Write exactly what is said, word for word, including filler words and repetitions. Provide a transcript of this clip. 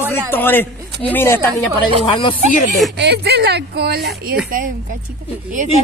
Suscriptores, mira, esta niña para dibujar no sirve. Esta es la cola y esta es un cachito. Y esta